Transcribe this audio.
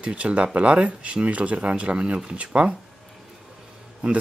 Cel de apelare și în mijloc cel care ajunge la meniul principal, unde